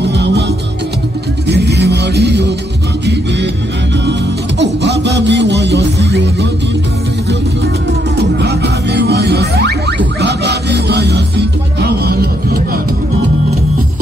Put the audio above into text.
Wá. Ibi wọn rí o, kígbe. Ó bàbá mi wọ́n yọ sí o lónìí. Ó bàbá mi wọ́n yọ sí. Ó bàbá mi wọ́n yọ sí. Àwọn ọlọ́dún bàbá.